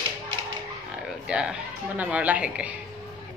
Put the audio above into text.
আৰু এতিয়া বনাম আৰু লাহেকৈ।